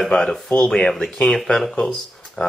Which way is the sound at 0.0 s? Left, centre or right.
Centre.